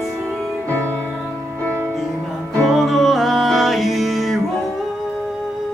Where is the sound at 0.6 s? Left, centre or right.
Left.